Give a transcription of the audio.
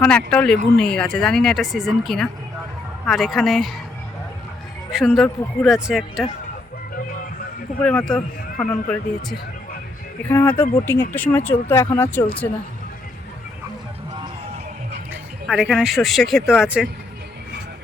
এখন একটাও লেবু নেই গাছে, জানি না এটা সিজন কিনা। আর এখানে সুন্দর পুকুর আছে একটা, পুকুরের মতো খনন করে দিয়েছে। এখানে হয়তো বোটিং একটা সময় চলতো, এখন আর চলছে না। আর এখানে সর্ষে ক্ষেতও আছে।